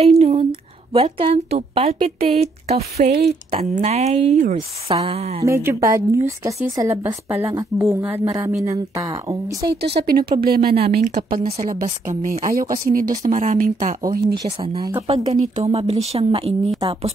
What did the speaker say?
Noon. Welcome to Palpitate Cafe, Tanay, Rizal. Medyo bad news kasi sa labas pa lang at bungad, marami ng tao. Isa ito sa pinoproblema namin kapag nasa labas kami. Ayaw kasi ni Dos na maraming tao, hindi siya sanay. Kapag ganito, mabilis siyang mainip. Tapos